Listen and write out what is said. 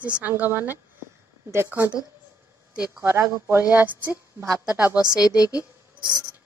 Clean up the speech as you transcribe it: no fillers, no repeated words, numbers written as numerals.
ସାଙ୍ଗମାନେ ଦେଖନ୍ତୁ, ଟିକେ ଖରାକୁ ପଳେଇ ଆସିଛି, ଭାତଟା ବସେଇ ଦେଇକି।